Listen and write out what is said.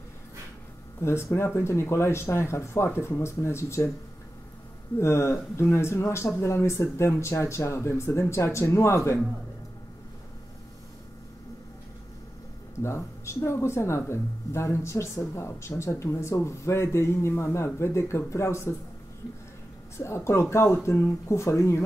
Spunea Părintele Nicolae Steinhardt, foarte frumos spunea, zice, Dumnezeu nu așteaptă de la noi să dăm ceea ce avem, să dăm ceea ce nu avem. Da? Și dragostea nu avem, dar încerc să dau. Și atunci Dumnezeu vede inima mea, vede că vreau să acolo caut în cufărul inimii.